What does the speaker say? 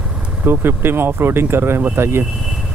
250 में off roading कर रहे हैं, बताइए।